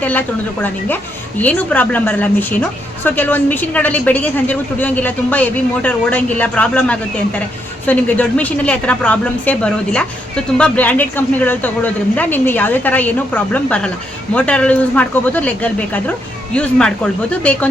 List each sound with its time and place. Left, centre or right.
0.0 s a woman's voice: centre